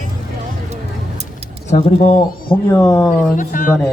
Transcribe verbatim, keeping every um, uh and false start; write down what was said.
자, 그리고 공연 중간에.